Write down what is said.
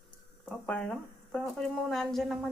അപ്പോൾ പഴം ഇപ്പോൾ ഒരു 3-4 എണ്ണം.